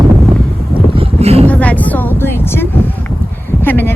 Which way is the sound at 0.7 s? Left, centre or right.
Centre.